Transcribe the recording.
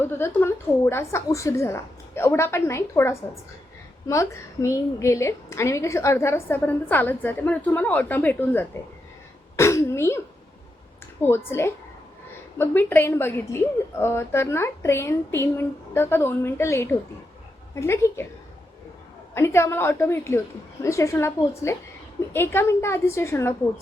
होत होतं, तर मला थोडासा उशीर झाला, एवढा पण नाही, थोडासाच. मग मी गेले आणि मी कशी अर्ध्या रस्त्यापर्यंत चालत जाते, मग तिथून मला ऑटो भेटून जाते. मी पोहोचले. मग मी ट्रेन बघितली, तर ना ट्रेन 3 मिनटं का 2 मिनटं लेट होती. म्हटलं ठीक आहे. आणि तेव्हा मला ऑटो भेटली होती. मी स्टेशनला पोहोचले. मी एका मिनटाआधी स्टेशनला पोहोचले.